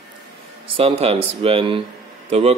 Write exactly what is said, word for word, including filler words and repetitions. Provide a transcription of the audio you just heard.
Sometimes when the work